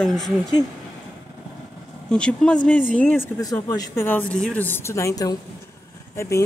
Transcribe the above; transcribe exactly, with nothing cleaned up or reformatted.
Um zoom aqui. Tem tipo umas mesinhas que o pessoal pode pegar os livros e estudar, então é bem